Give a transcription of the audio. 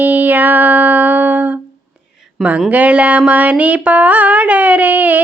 మంగళమని పాడరే.